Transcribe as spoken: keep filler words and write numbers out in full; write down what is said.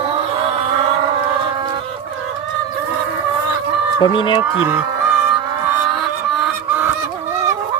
บ่มีแนวกิน